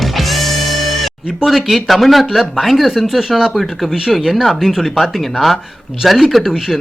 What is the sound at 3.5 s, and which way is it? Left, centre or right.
Speech, centre.